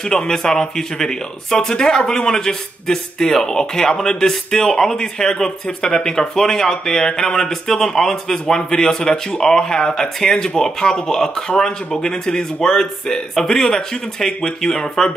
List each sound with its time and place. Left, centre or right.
0.0 s speech: centre